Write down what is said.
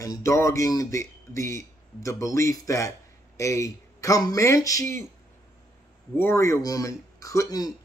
And dogging the belief that a Comanche warrior woman couldn't